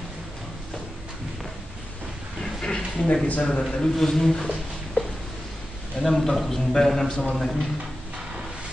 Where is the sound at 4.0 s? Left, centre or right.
Centre.